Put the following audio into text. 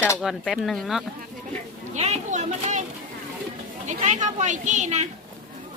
ເຈົ້າກ່ອນແປັບໜຶ່ງເນາະ. ยายถั่วมาเลย ไม่ใช่ข้าวบอยกี้นะ.